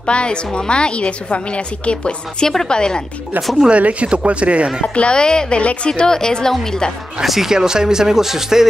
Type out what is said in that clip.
De su mamá y de su familia, así que pues siempre para adelante. La fórmula del éxito, ¿cuál sería, Yane? La clave del éxito es la humildad. Así que ya lo saben, mis amigos, si ustedes